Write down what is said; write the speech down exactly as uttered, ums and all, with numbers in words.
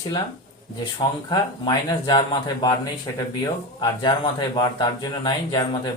ছিলাম যে সংখ্যা মাইনাস যার মাথায় বার নেই সেটা বিয়োগ, আর যার মাথায় বার তার জন্য নাইন, যার মাথায়।